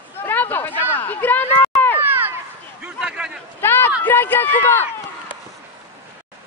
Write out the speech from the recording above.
Brawo! I gramy! Już zagranie! Tak, graj, graj, Kuba!